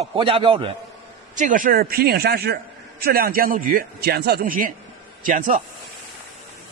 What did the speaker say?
国家标准。这个是平顶山市质量监督局检测中心检测。